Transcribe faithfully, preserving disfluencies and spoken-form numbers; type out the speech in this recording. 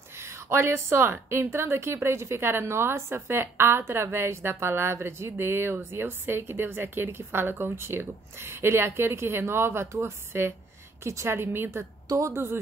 Olha só, entrando aqui para edificar a nossa fé através da palavra de Deus. E eu sei que Deus é aquele que fala contigo. Ele é aquele que renova a tua fé, que te alimenta todos os